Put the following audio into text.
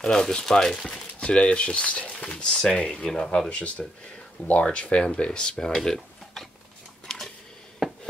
I know, just by today, it's just insane, you know, how there's just a large fan base behind it.